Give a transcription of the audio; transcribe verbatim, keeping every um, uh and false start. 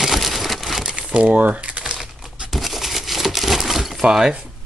four, five.